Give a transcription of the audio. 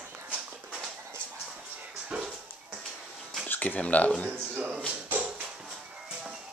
Just give him that, will you?